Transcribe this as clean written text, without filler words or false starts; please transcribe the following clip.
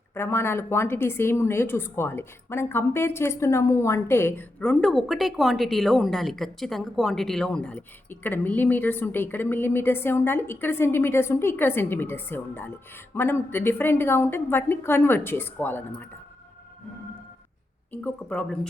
ప్రమాణాలు క్వాంటిటీస్ ఏమున్నాయో చూసుకోవాలి. మనం కంపేర్ చేస్తున్నాము అంటే రెండు ఒకటే క్వాంటిటీలో ఉండాలి, ఖచ్చితంగా క్వాంటిటీలో ఉండాలి. ఇక్కడ మిల్లీమీటర్స్ ఉంటే ఇక్కడ మిల్లీమీటర్సే ఉండాలి, ఇక్కడ సెంటీమీటర్స్ ఉంటే ఇక్కడ సెంటీమీటర్సే ఉండాలి. మనం డిఫరెంట్గా ఉంటే వాటిని కన్వర్ట్ చేసుకోవాలన్నమాట. ఇంకొక ప్రాబ్లం.